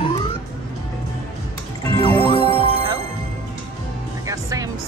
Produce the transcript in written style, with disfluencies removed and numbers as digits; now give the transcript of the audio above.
Oh, I guess same